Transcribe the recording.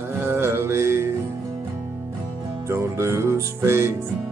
Valley. Don't lose faith.